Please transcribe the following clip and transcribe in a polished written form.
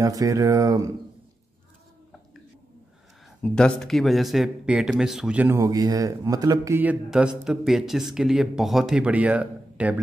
या फिर दस्त की वजह से पेट में सूजन हो गई है, मतलब कि ये दस्त पेचिश के लिए बहुत ही बढ़िया टैबलेट।